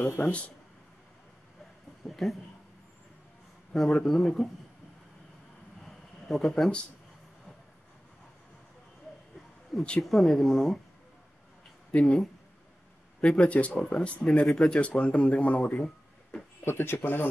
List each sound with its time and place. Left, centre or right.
0.2 s speech: left
2.0 s speech: centre
3.7 s speech: centre
5.8 s a sound: centre
9.7 s speech: centre
11.9 s speech: left
13.4 s speech: left
14.4 s speech: centre
14.8 s speech: left
15.8 s a sound: centre
16.6 s speech: left